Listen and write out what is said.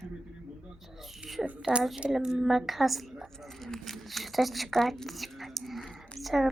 Şuradan şöyle makasla şurada çıkartıp sonra.